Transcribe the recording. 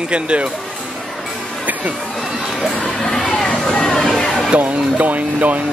Can do. Dong, doing, doing.